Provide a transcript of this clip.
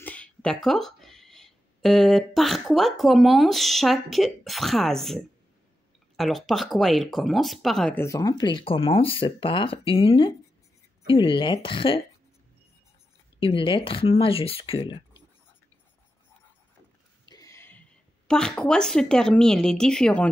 D'accord? Par quoi commence chaque phrase? Alors, par quoi il commence? Par exemple, il commence par une lettre majuscule. Par quoi se terminent les différents